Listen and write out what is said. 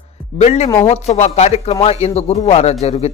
ಬೆಳ್ಳಿ ಮಹೋತ್ಸವ ಕಾರ್ಯಕ್ರಮ ಇಂದು ಗುರುವಾರ ಜರುಗಿತು.